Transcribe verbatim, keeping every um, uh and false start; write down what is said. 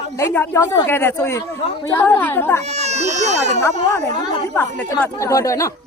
လိမ်ညာပြောဆိုခဲ့တယ်ဆိုရင်ကျမတို့ဒီတက်တက်လူပြည့်ရတယ်ငါဘဝလည်းလူမဖြစ်ပါဘူးလေကျမ တော်တော်နော်။